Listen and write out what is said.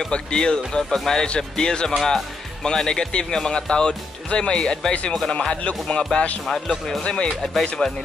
Pag-deal, unsa pag-manage sa deal sa mga negative nga mga tao? Unsay may advice mo kana mahadlok og mga bash, mahadlok niyo? Unsay may advice ba nila?